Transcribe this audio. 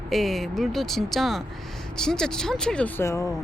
예, 물도 진짜 진짜 천천히 줬어요.